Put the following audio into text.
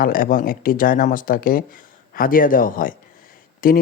এবং একটি জায়নামাজ তাকে হাদিয়া দেওয়া হয়। তিনি।